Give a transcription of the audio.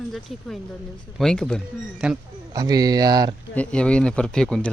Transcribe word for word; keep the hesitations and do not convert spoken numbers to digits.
ठीक होईन दोन दिवसात. होईन का पण? हम्म. त्यांना अबे यार, हे- हे बहिणी परत फेकून दिला.